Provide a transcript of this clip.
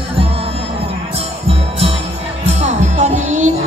ค่ะ ตอนนี้